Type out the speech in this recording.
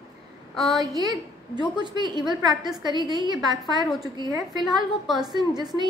ये जो कुछ भी इविल प्रैक्टिस करी गई ये बैकफायर हो चुकी है। फिलहाल वो पर्सन जिसने